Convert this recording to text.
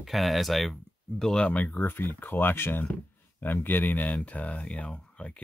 Kind of as I build out my Griffey collection, I'm getting into, you know, like